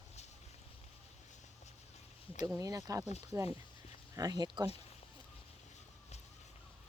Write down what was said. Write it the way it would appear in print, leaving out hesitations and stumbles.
ตรงนี้นะคะเพื่อนๆ หาเห็ดก่อน